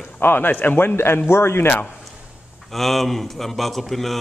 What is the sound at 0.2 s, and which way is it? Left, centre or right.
Speech, left.